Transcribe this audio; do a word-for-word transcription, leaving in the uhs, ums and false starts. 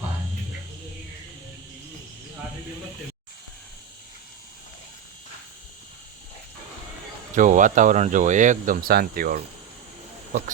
જો વાતાવરણ જો, એકદમ શાંતિવાળું.